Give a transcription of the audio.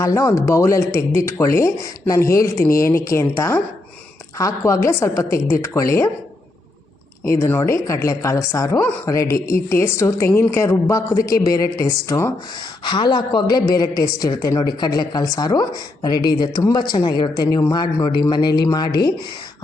ಹಾಲನ್ನ ಒಂದು ಬೌಲಲ್ಲಿ ತೆಗೆದಿಟ್ಕೊಳ್ಳಿ. ನಾನು ಹೇಳ್ತೀನಿ ಏನಕ್ಕೆ ಅಂತ. ಹಾಕುವಾಗಲೇ ಸ್ವಲ್ಪ ತೆಗೆದಿಟ್ಕೊಳ್ಳಿ. ಇದು ನೋಡಿ, ಕಡಲೆಕಾಳು ಸಾರು ರೆಡಿ. ಈ ಟೇಸ್ಟು ತೆಂಗಿನಕಾಯಿ ರುಬ್ಬಾಕೋದಕ್ಕೆ ಬೇರೆ ಟೇಸ್ಟು, ಹಾಲು ಹಾಕುವಾಗಲೇ ಬೇರೆ ಟೇಸ್ಟ್ ಇರುತ್ತೆ. ನೋಡಿ, ಕಡಲೆಕಾಳು ಸಾರು ರೆಡಿ ಇದೆ. ತುಂಬ ಚೆನ್ನಾಗಿರುತ್ತೆ. ನೀವು ಮಾಡಿ ನೋಡಿ, ಮನೇಲಿ ಮಾಡಿ.